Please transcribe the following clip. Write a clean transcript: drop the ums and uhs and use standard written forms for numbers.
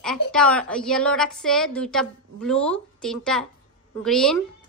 একটা ইয়েলো রাখছে, দুইটা ব্লু, তিনটা গ্রিন।